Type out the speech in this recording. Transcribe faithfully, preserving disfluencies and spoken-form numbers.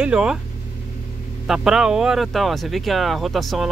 Melhor. Tá pra hora, tá, ó. Você vê que a rotação ela